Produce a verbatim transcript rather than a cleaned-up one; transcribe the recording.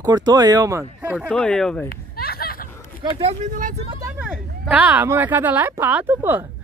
Cortou eu, mano. Cortou eu, velho. Cortei os meninos lá de cima também. Ah, a molecada lá é pato, pô.